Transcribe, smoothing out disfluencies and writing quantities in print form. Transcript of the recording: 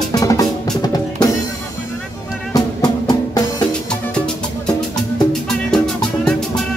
(no speech)